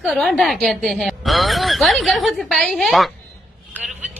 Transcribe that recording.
को रोंढा कहते हैं। કોની ગરભૂતિ પાઈ હે?